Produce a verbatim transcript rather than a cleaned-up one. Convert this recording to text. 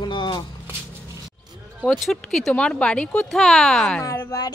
ও ছুটকি, তোমার বাড়ি কোথায়? আমার বাড়ি।